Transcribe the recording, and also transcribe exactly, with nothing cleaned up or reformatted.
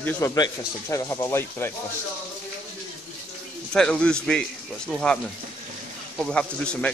Here's my breakfast. I'm trying to have a light breakfast. I'm trying to lose weight, but it's not happening. Probably have to do some